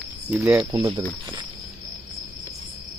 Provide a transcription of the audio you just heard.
ಇಲ್ಲೇ ಕುಂದ್ರತೈತಿ.